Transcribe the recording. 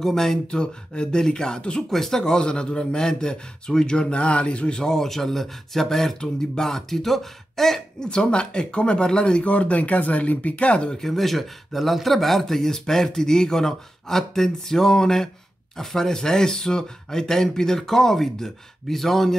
Argomento delicato. Su questa cosa naturalmente sui giornali, sui social si è aperto un dibattito e insomma è come parlare di corda in casa dell'impiccato, perché invece dall'altra parte gli esperti dicono attenzione a fare sesso ai tempi del Covid, bisogna